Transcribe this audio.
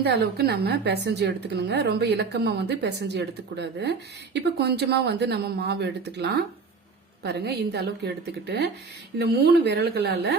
இந்த அளவுக்கு நம்ம பிசைஞ்சு எடுத்துக்கணுங்க. ரொம்ப இலக்கமா வந்து பிசைஞ்சு எடுத்துக்கூடாது. இப்போ கொஞ்சமா வந்து நம்ம மாவு எடுத்துக்கலாம். பாருங்க, இந்த அளவுக்கு எடுத்துக்கிட்டு இந்த 3 விரல்களால